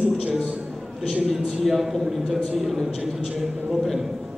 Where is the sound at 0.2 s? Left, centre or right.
Centre.